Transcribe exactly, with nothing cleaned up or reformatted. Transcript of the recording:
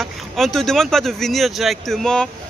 On ne te demande pas de venir directement.